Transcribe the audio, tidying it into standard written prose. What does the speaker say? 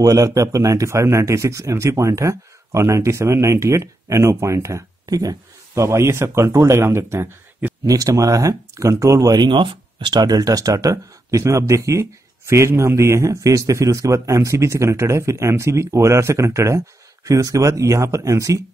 OLR पे आपका 95 96 NC point है और 97 98 NO point है। ठीक है, तो अब आइए सब कंट्रोल डायग्राम देखते हैं। नेक्स्ट हमारा है control wiring of star delta starter. तो इसमें आप देखिए फेज में हम दिए हैं, फेज से फिर उसके बाद MCB से कनेक्टेड है, फिर MCB OLR से कनेक्टेड है, फिर उसके बाद यहाँ पर NC।